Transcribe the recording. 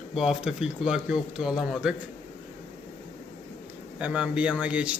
Bu hafta fil kulak yoktu, alamadık. Hemen bir yana geçtik.